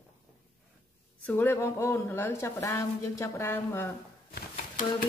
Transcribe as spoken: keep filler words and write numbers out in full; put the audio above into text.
ស្រួលទេបងប្អូនឥឡូវចាប់ផ្ដើមយើងចាប់ផ្ដើមធ្វើ។